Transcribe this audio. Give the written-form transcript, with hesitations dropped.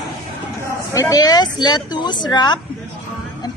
It is lettuce wrap. And